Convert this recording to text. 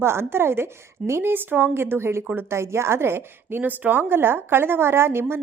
ಅಂತರ ಇದೆ. ನೀನೇ ಸ್ಟ್ರಾಂಗ್ ಎಂದು ಹೇಳಿಕೊಳ್ಳುತ್ತಾ ಇದೆಯಾ, ಆದರೆ ನೀನು ಸ್ಟ್ರಾಂಗ್ ಅಲ್ಲ. ಕಳೆದ ವಾರ ನಿಮ್ಮನ್ನ.